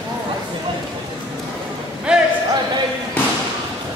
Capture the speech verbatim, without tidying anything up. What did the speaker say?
All right, baby.